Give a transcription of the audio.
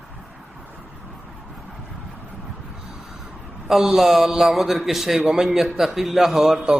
আল্লাহ আল্লাহ আমাদেরকে সেই ওয়ামাইয়াত্তাকিল্লাহ হওয়ার।